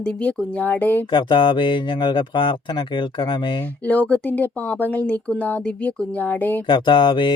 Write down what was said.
ദിവ്യ കുഞ്ഞാടേ, കർത്താവേ, ഞങ്ങളുടെ പ്രാർത്ഥന കേൾക്കണമേ. ലോകത്തിന്റെ പാപങ്ങൾ നീക്കുന്ന ദിവ്യ കുഞ്ഞാടേ, കർത്താവേ,